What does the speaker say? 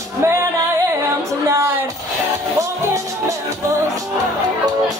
Man, I am tonight. Walking in Memphis.